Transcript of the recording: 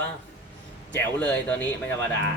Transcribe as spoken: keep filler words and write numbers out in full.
แจ๋วเลยตัวนี้ไม่ธรรมดา